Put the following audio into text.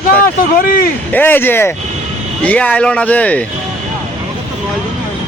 এই যে ইয়ে আইলো না যে।